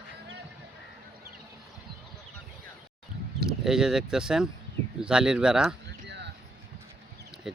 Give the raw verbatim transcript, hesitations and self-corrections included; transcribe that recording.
এই যে দেখতেছেন জালির বেড়া।